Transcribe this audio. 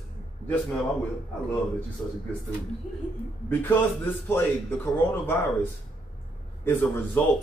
Yes, ma'am, I will. I love that you're such a good student. Because this plague, the coronavirus, is a result.